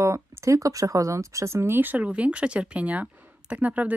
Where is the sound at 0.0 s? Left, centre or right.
Right.